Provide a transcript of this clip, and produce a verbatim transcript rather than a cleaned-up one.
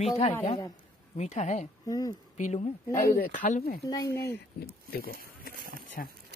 मीठा है क्या? मीठा है? हम्म। पी लूँ मैं? नहीं। खा लूँ मैं? नहीं नहीं। देखो अच्छा।